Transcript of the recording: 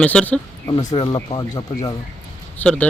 ಹೆಸರು ಸರ್? ನಮ್ಮ ಹೆಸರು ಯಲ್ಲಪ್ಪ ಅಜ್ಜಪ್ಪ ಜಾಧವ್. ಸರ್.